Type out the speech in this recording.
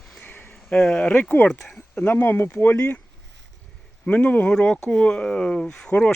Рекорд на моєму полі минулого року в хорош.